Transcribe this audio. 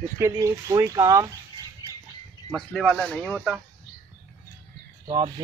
उसके लिए कोई काम मसले वाला नहीं होता। तो आप।